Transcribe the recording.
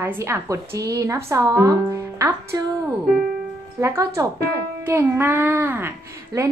สิอ่ะกด G นับ 2 up two แล้วก็จบด้วยเก่งมากเล่น